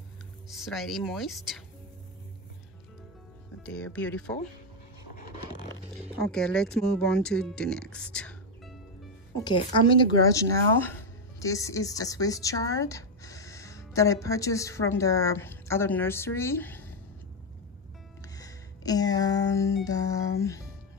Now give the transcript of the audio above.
Slightly moist, but they're beautiful. Okay, let's move on to the next. Okay, I'm in the garage now. This is the Swiss chard that I purchased from the other nursery. And